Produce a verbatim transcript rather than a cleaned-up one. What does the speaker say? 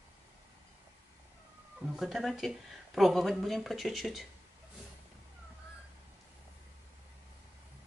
Ну-ка, давайте пробовать будем по чуть-чуть.